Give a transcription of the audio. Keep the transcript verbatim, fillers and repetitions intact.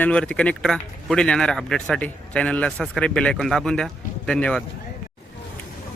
चॅनलवरती कनेक्ट राहा. पुढील येणाऱ्या अपडेटसाठी चॅनलला subscribe, bell icon दाबून द्या. धन्यवाद.